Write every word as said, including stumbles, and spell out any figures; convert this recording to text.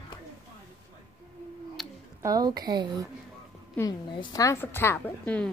Okay. Mm, it's time for tablet. Mm.